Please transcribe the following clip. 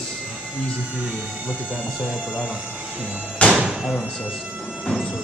Easy for you to look at that and say it, but I don't assess.